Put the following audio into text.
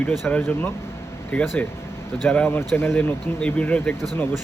Video ছাড়ার জন্য, ঠিক আছে? তো যারা আমার চ্যানেলে নতুন এই ভিডিওটা দেখতেছেন, অবশ্যই।